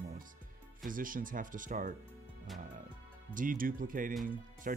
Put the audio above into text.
Physicians have to start deduplicating, start